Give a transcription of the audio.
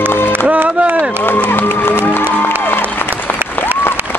Bravo!